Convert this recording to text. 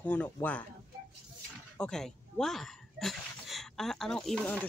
Corner. Why? Okay, why? I don't even understand.